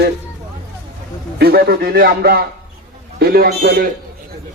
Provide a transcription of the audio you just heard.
বিগত দিনে আমরা বেলে অঞ্চলে।